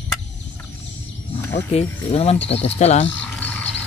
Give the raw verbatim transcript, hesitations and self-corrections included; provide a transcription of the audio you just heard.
Nah, oke, teman-teman, kita tes jalan.